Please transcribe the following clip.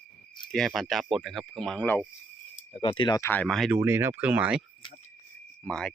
ที่ให้พันจ้าปลดนะครับ เครื่องหมายของเรา แล้วก็ที่เราถ่ายมาให้ดูนี่นะครับ เครื่องหมาย หมาย